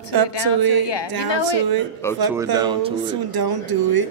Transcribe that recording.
Up to it, down to it. Up to it, down to it. Who don't do it.